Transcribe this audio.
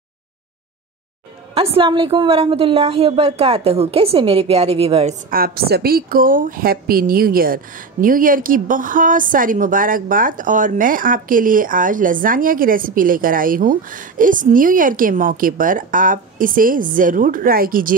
अस्सलाम वालेकुम वरहमतुल्लाहि वबरकातुहू। कैसे मेरे प्यारे व्यूअर्स, आप सभी को happy new year, new year की बहुत सारी मुबारकबाद। और मैं आपके लिए आज लज़ानिया की रेसिपी लेकर आई हूँ। इस न्यू ईयर के मौके पर आप इसे ज़रूर ट्राई कीजिए।